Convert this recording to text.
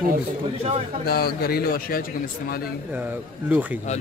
دا ګریلو اشیاء چې کوم استعمالېږي. لوښي.